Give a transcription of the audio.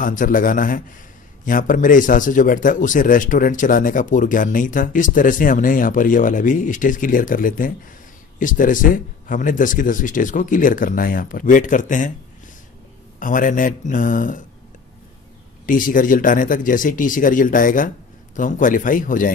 Answer लगाना है। यहाँ पर मेरे हिसाब से जो बैठता है उसे रेस्टोरेंट चलाने का पूर्व ज्ञान नहीं था। इस तरह से हमने यहाँ पर ये वाला भी स्टेज क्लियर कर लेते हैं। इस तरह से हमने 10 की 10 स्टेज को क्लियर करना है। यहाँ पर वेट करते हैं हमारे नेट टीसी का रिजल्ट आने तक। जैसे ही टीसी का रिजल्ट आएगा तो हम क्वालिफाई हो जाएंगे।